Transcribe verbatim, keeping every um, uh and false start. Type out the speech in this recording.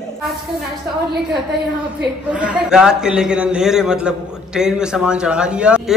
आज का नाश्ता और लेकर आता है यहाँ पे। रात के लेकिन अंधेरे, मतलब ट्रेन में सामान चढ़ा लिया।